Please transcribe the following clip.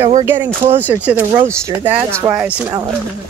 So we're getting closer to the roaster. That's why I smell it.